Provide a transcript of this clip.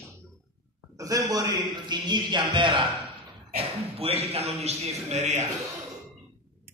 Δεν μπορεί την ίδια μέρα που έχει κανονιστεί η εφημερία.